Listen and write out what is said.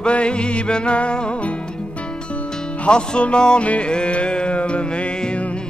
Baby now, hustle on the L and N.